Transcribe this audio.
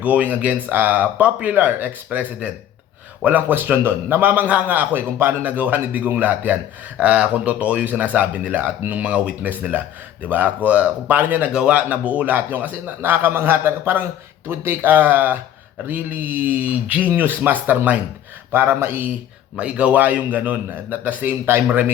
Going against a popular ex-president. Walang question doon. Namamangha nga ako eh kung paano nagawa ni Digong lahat yan. Kung totoo yung sinasabi nila at ng mga witness nila. 'Di ba? Kung paano niya nagawa, nabuo lahat yun. Kasi nakakamangha talaga. Parang it would take a really genius mastermind para maigawa yung ganun. And at the same time, remain